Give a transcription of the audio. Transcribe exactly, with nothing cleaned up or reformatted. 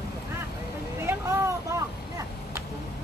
ពីងអូបងនេះ។